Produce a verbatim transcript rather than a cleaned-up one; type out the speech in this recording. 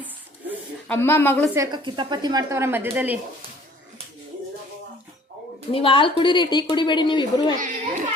ಅಮ್ಮ ಮಗಳು ಸೇರ್ಕ ಕಿತಾಪತಿ ಮಾಡ್ತವ್ರೆ ಮಧ್ಯದಲ್ಲಿ. ನೀವು ಹಾಲು ಕುಡೀರಿ, ಟೀ ಕುಡಿಬೇಡಿ ನೀವು ಇಬ್ರು.